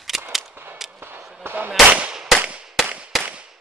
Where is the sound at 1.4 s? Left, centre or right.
Right.